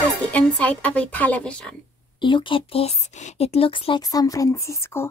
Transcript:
Is the inside of a television. Look at this. It looks like San Francisco.